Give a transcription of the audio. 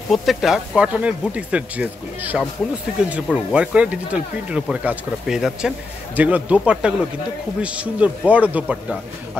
প্রত্যেকটা কটনের বুটিক্সের ড্রেসগুলো সম্পূর্ণ সিকোয়েন্সের উপর ওয়ার্ক করে ডিজিটাল প্রিন্টের উপরে কাজ করা পেয়ে যাচ্ছেন, যেগুলো দোপাট্টাগুলো কিন্তু খুবই সুন্দর বড় দোপাট্টা। আর